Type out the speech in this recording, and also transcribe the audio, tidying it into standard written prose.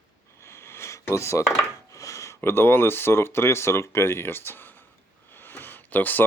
20. Видавали 43-45 Гц. Так само.